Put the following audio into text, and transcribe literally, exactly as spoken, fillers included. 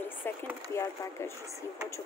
Second P R package receive हो चुका।